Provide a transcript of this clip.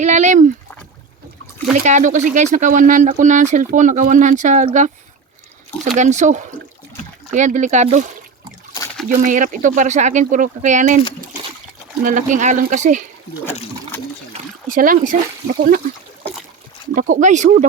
Ilalim. Delikado kasi guys, naka one hand ako na cellphone, naka one hand sa gaff, sa ganso. Kaya delikado. Medyo mahirap ito para sa akin, puro kakayanin. Malaking alon kasi. Isa lang, isa. Dako na. Dako guys, oh, dako.